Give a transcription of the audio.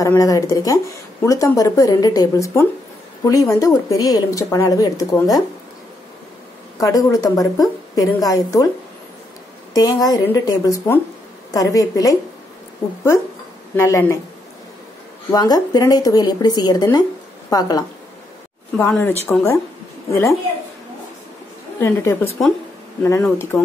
வரமிளகாய் எடுத்திருக்கேன். உளுத்தம் பருப்பு 2 டேபிள் ஸ்பூன், புளி வந்து ஒரு பெரிய எலுமிச்சை பழம் அளவு எடுத்துக்கோங்க. கடுகு உளுத்தம் பருப்பு, பெருங்காயத்தூள், தேங்காய் 2 டேபிள் ஸ்பூன், கருவேப்பிலை, உப்பு, நல்லெண்ணெய். வாங்க பிரண்டை துவையல் எப்படி செய்யறதுன்னு பார்க்கலாம். வானல் வச்சுக்கோங்க. இதில் 2 டேபிள் ஸ்பூன் நல்லெண்ணெய் ஊற்றிக்கோங்க.